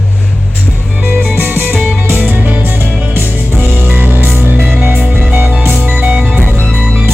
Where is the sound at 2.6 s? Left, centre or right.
Right.